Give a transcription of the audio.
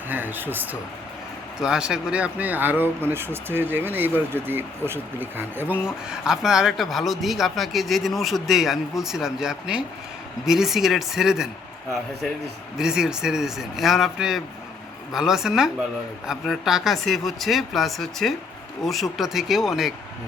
হ্যাঁ, সুস্থ। তো আশা করি আপনি আরও মানে সুস্থ হয়ে যাবেন এইবার যদি ওষুধগুলি খান। এবং আপনার আর একটা ভালো দিক, আপনাকে যেদিন ওষুধ দেই আমি বলছিলাম যে আপনি বিড়ি সিগারেট ছেড়ে দেন। হ্যাঁ, ছেড়ে দিছি। বিড়ি সিগারেট ছেড়ে দিয়েছেন, এখন আপনি ভালো আছেন না? ভালো। আপনার টাকা সেভ হচ্ছে, প্লাস হচ্ছে অসুখটা থেকেও অনেক।